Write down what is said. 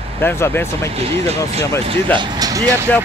Dai-nos a bênção, Mãe querida, Nossa Senhora Aparecida. E até o